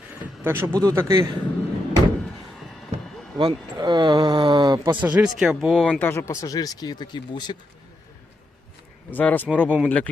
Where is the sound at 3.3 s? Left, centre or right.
Right.